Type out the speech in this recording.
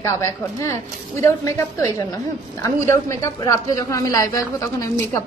এখন, হ্যাঁ, without makeup তো এই জন্য। হ্যাঁ, আমি উইদাউট মেকআপ রাত্রে যখন আমি লাইভে আসবো তখন আমি মেকআপ।